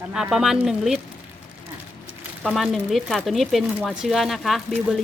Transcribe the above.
ประมาณ 1 ลิตร ประมาณ 1 ลิตรค่ะ ตัวนี้เป็นหัวเชื้อนะคะบิวเบอ